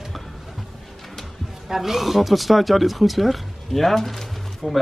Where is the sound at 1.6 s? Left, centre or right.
Centre.